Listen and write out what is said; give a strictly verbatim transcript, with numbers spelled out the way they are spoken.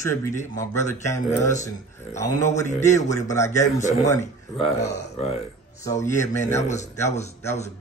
Contributed. My brother came to us, and I don't know what he did with it, but I gave him some money. Right, uh, right. So yeah, man, that was that was that was a.